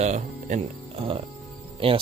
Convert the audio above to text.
An